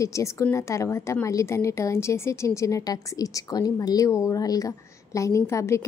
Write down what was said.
Stitch చేసుకున్న తర్వాత మళ్ళీ దాన్ని టర్న్ చేసి చిన్న చిన్న టక్స్ ఇచ్చుకొని మళ్ళీ ఓవరాల్గా లైనింగ్ ఫ్యాబ్రిక్.